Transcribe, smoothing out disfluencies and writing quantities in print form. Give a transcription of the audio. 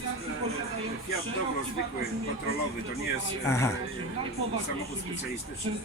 Fiat Doblo zwykły, patrolowy, to nie jest samochód specjalistyczny.